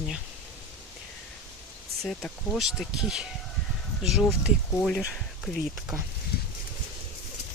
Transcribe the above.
Це також такий жовтий колір квітка.